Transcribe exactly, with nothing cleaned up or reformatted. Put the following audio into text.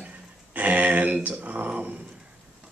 And um,